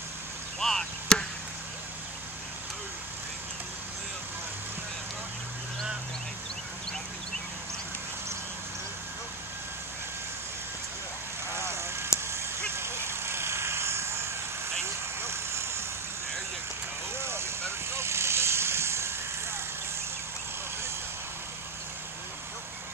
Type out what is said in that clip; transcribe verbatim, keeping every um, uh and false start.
Why? There you go. Get better go.